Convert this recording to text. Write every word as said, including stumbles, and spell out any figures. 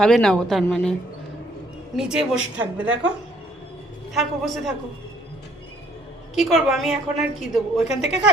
খাবে না ও, তার মানে নিচে বসে থাকবে। দেখো, থাকো, বসে থাকো। কি করবো আমি এখন আর কি দেবো? ওইখান থেকে।